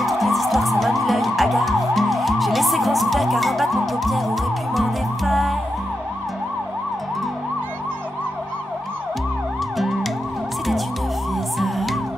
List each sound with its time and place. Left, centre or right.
0.0 s emergency vehicle: centre
4.7 s music: centre
11.5 s music: centre